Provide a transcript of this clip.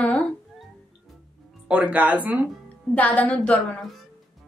Nu. Orgasm? Da, dar nu doar unul.